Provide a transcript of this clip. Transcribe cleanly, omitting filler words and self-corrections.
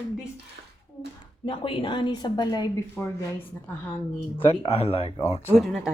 This na ako inaani sa balay before, guys, nakahangin. That I like also. Oh, do not.